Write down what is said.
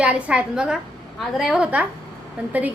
आली शाळेतून बघा, आज रविवार होता पण तरी.